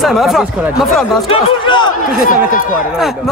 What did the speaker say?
Ma fra, tu ci stai mettendo il cuore, lo vedo.